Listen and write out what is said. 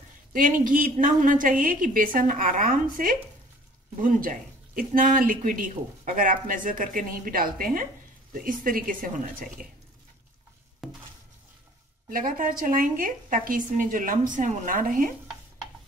तो यानी घी इतना होना चाहिए कि बेसन आराम से भुन जाए, इतना लिक्विड ही हो। अगर आप मेजर करके नहीं भी डालते हैं तो इस तरीके से होना चाहिए। लगातार चलाएंगे ताकि इसमें जो लम्स हैं वो ना रहें।